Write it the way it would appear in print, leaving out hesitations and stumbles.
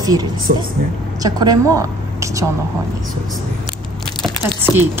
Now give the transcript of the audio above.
フィールですね。そうですね。じゃあこれも貴重の方に。そうですね。じゃあ次。